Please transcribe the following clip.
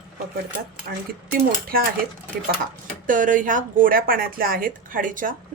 पकडतात आणि किती मोठ्या आहेत हे पहा. तर ह्या गोड्या पाण्यातल्या आहेत, खाडीच्या.